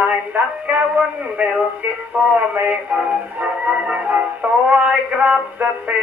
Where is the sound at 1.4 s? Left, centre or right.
Right.